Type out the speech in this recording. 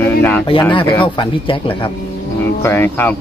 พญานาคไปเข้าฝันพี่แจ็คเหรอครับ เคยเข้า